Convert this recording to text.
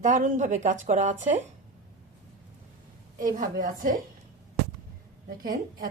দারুণভাবে কাজ করা আছে, এইভাবে আছে দেখেন।